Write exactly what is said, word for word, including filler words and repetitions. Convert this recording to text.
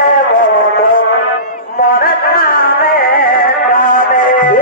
মধু মোর কানে কানে।